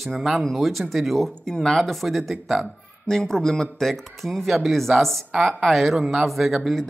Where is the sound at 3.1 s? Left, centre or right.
Centre.